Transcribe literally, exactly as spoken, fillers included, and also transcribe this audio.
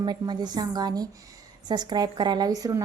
कमेंटमध्ये सांगा आणि सबस्क्राईब करायला विसरू नका.